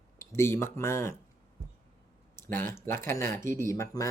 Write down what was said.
ดีมากๆนะลัคนาที่ดีม